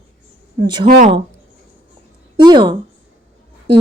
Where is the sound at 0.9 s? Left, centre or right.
Right.